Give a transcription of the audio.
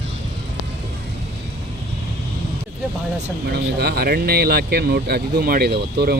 ಬಹಳ ಸಂತೋಷ. ಮೇಡಮ್, ಈಗ ಅರಣ್ಯ ಇಲಾಖೆ ನೋಟ್ ಅದು ಇದು ಮಾಡಿದೆ, ಒತ್ತುವರಿ.